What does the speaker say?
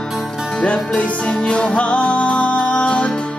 That place in your heart.